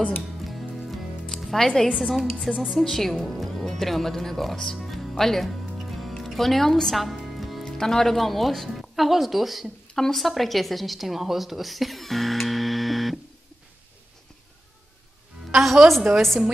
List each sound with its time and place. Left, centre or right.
0.2 s music: centre
1.5 s a woman's voice: centre
5.8 s music: centre
7.6 s a woman's voice: centre
15.5 s music: centre
16.1 s a woman's voice: centre